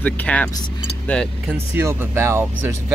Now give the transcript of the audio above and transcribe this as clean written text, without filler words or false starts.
The caps that conceal the valves. There's